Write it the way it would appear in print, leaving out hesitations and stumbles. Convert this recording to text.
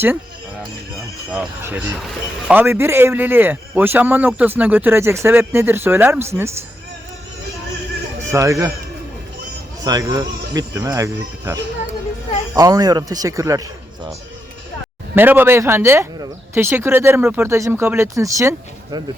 İçin. Önemli canım. Sağ ol. Bir şey değil. Abi, bir evliliği boşanma noktasına götürecek sebep nedir, söyler misiniz? Saygı. Saygı bitti mi evlilik biter. Anlıyorum, teşekkürler. Sağ ol. Merhaba beyefendi. Merhaba. Teşekkür ederim röportajımı kabul ettiğiniz için. Ben de.